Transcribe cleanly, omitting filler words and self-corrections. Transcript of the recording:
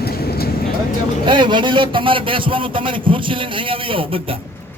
એ વડીલો, તમારે બેસવાનું, તમારી ખુરશી લઈને અહીં આવી આવો બધા.